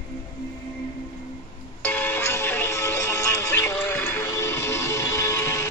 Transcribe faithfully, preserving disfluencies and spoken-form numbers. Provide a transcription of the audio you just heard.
Flying Codex is a mandatory.